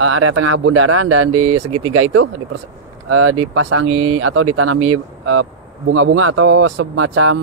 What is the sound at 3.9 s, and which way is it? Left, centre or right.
Speech, right.